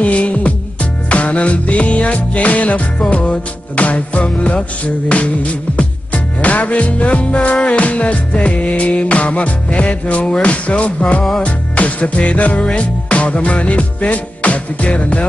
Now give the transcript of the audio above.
'Cause finally I can afford the life of luxury. And I remember in the day, Mama had to work so hard just to pay the rent. All the money spent, had to get another.